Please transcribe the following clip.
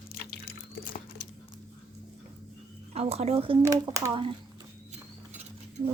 อะโวคาโดครึ่งลูกก็พอค่ะ